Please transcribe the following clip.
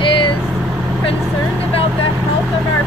Is concerned about the health of our